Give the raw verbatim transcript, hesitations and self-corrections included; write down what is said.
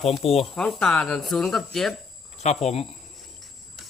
ผมปู ของตานั่นศูนย์กับเจ็ด ครับผม